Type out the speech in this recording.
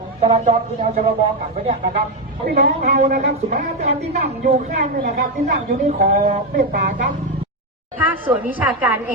จราจรคือแนวชลบกันไว้เนี่ยนะครับ พี่น้องเฮานะครับ สุมาเต๊อะ ตี้นั่งอยู่ข้างนี่นะครับ ตี้นั่งอยู่นี่ขอเมตตาครับ ภาคส่วนวิชาการเ